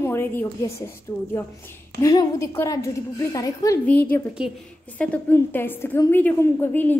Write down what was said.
Rumore di OBS Studio. Non ho avuto il coraggio di pubblicare quel video perché è stato più un test che un video. Comunque vi